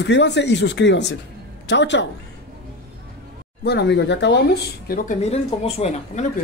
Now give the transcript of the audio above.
Suscríbanse y suscríbanse. Chao, chao. Bueno, amigos, ya acabamos. Quiero que miren cómo suena. Pónganle cuidado.